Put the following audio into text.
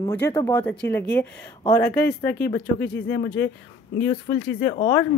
मुझे तो बहुत अच्छी लगी है। और अगर इस तरह की बच्चों की चीज़ें मुझे यूज़फुल चीज़ें और।